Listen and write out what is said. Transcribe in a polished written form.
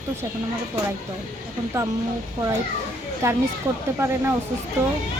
এখন আমার পড়াইতো। এখন তো আম্মু পড়াই গার্মেন্টস করতে পারে না, অসুস্থ।